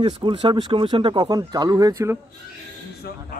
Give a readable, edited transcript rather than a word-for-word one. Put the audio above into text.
যে school service কমিশনটা কখন চালু হয়েছিল?